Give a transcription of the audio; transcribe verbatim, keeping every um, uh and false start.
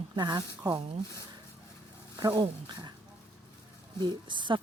นะคะของ พระองค์ค่ะ The.